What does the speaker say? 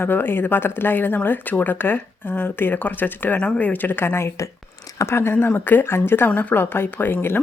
അപ്പോൾ ഏത് പാത്രത്തിലായാലും നമ്മൾ ചൂടൊക്കെ തീരെ കുറച്ച് വെച്ചിട്ട് വേണം വേവിച്ചെടുക്കാനായിട്ട്. അപ്പോൾ അങ്ങനെ നമുക്ക് 5 തവണ ഫ്ലോപ്പായി പോയെങ്കിലും.